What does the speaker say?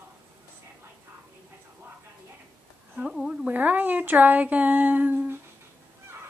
Oh, where are you, dragon?